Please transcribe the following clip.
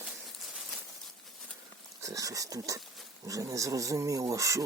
Це щось тут вже не зрозуміло, що.